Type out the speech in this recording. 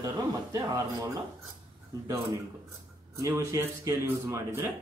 ಮತ್ತು ಆರ್ಮೋಲ್ನ ಡೌನಿಂಗು. ನೀವು shape scale use ಮಾಡಿದರೆ.